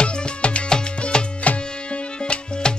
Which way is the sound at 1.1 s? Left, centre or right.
Left.